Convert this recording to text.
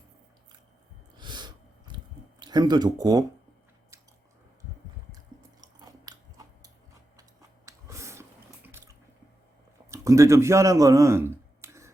햄도 좋고. 근데 좀 희한한 거는